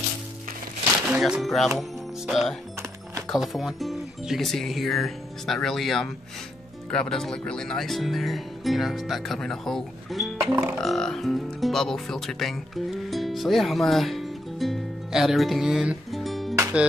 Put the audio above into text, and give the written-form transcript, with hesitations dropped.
I got some gravel. It's a colorful one. As you can see in here, it's not really, gravel doesn't look really nice in there. You know, it's not covering the whole bubble filter thing. So yeah, I'm gonna add everything in.